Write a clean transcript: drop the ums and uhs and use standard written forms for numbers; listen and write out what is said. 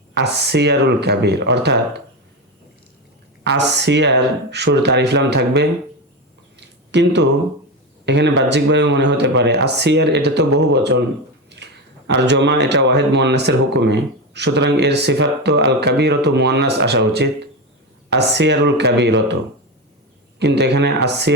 আসিয়ারুল কাবির, অর্থাৎ আসিয়ার শুরুতে আলিফ লাম থাকবে, কিন্তু এখানে বাহ্যিকভাবে মনে হতে পারে আসিয়ার এটা তো বহু বচন আর জমা এটা ওয়াহেদ মুয়ান্নাসের হুকুমে, সুতরাং এর সিফাত তো আল কাবিরত মুয়ান্নাস আসা উচিত, আসিয়ারুল কাবিরত, কিন্তু এখানে।